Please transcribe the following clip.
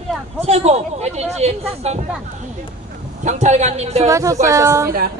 최고 해주신 경찰관님들 수고하셨어요. 수고하셨습니다.